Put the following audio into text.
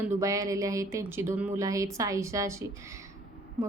नंदुबाई आलेले आहेत, त्यांची दोन मुलं आहेत. साईशा अशी.